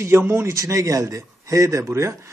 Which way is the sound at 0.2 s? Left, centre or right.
Right.